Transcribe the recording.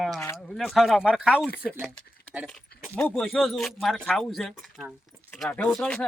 એટલે ખવડાવ, મારે ખાવું જ છે. લે, હેડો. હું પૂછ્યો છું, મારે ખાવું છે. હા. રાધે ઉતરાય છે.